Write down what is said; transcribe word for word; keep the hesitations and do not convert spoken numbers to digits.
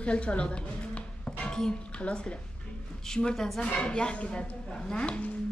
خیلی چالاکه. کی؟ خلاص کده. شما دنزم خوب یخ کده. نه؟